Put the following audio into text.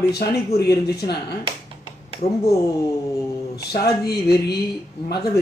சனி குறி இருந்துச்சுன்னா ரொம்ப சாதி வெறி, மத வெறி.